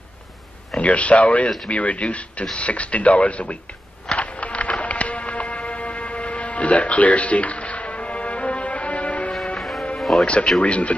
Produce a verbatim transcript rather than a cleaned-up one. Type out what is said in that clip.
And your salary is to be reduced to sixty dollars a week. Is that clear, Steve? Well, except your reason for